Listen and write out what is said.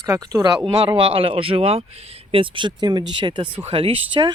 Która umarła, ale ożyła, więc przytniemy dzisiaj te suche liście.